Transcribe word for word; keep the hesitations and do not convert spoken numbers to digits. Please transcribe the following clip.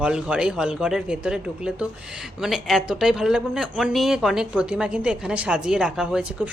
হল ঘর। এই হল ঘরের ভেতরে ঢুকলে তো মানে এতটাই ভালো লাগবে, মানে অনেক অনেক প্রতিমা কিন্তু এখানে সাজিয়ে রাখা হয়েছে খুব।